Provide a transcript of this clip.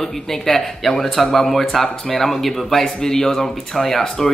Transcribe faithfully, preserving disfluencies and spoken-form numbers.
If you think that y'all wanna talk about more topics, man, I'm gonna give advice videos. I'm gonna be telling y'all stories.